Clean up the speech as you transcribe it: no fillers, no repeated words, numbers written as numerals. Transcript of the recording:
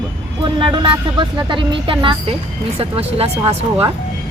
कोण नडून असं बसलं तरी मी त्यांना नमस्ते, मी सत्वशिला सुहास होवाळ.